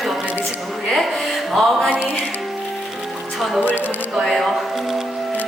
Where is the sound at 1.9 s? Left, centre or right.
Right.